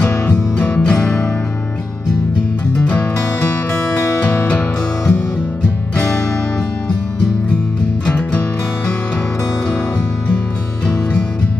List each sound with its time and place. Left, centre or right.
0.0 s music: centre
2.7 s music: centre
4.2 s music: centre
8.0 s music: centre